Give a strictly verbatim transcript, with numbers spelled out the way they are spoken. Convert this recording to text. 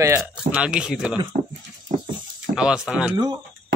Kayak nagih gitu loh. Awas tangan. Dulu.